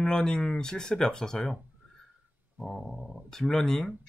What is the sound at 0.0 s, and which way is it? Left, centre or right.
Speech, centre.